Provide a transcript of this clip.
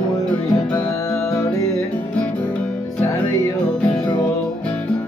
Worry about it, it's out of your control.